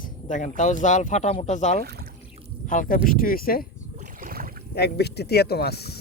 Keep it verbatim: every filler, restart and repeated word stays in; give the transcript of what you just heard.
দেখেন তাও জাল ফাটা মোটা জাল, হালকা বৃষ্টি হয়েছে, এক বৃষ্টিতে এত মাছ।